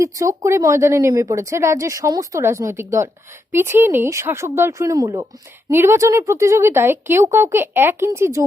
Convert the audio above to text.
চোখ করে ময়দানে নেমে পড়েছে রাজ্যের সমস্ত রাজনৈতিক দল। পিছিয়ে নেই শাসক দল তৃণমূলও। নির্বাচনের প্রতিযোগিতায় কেউ কাউকে এক ইঞ্চি জমি।